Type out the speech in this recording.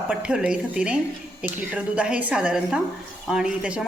तापत ठेवलं इथं तिने. 1 लिटर दूध आहे साधारणतः आणि त्याच्यामध्ये.